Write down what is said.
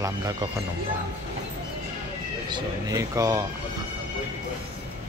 ลำแล้วก็ขนมหวาน ส่วนนี้ก็